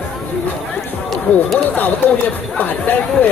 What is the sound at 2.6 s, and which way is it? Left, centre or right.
Speech, left.